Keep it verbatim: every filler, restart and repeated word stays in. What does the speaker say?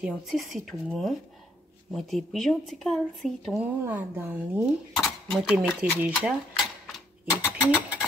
Yon ti sitwon. Mwen te pije yon ti kal sitwon ladan li. Mwen te mete deja. Epi.